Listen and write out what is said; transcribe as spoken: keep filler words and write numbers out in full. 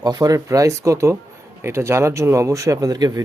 অফারের প্রাইস কত এটা জানার জন্য অবশ্যই আপনাদেরকে।